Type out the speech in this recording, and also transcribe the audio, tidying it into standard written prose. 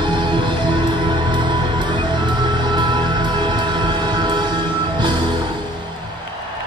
(no speech)